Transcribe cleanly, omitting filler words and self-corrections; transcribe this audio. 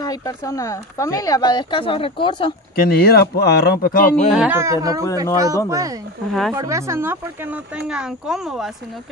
Hay personas, familias, va de escasos recursos. Que ni ir a agarrar un pescado pueden, porque no pueden, no hay dónde. Pueden. Por veces no es porque no tengan cómo va, sino que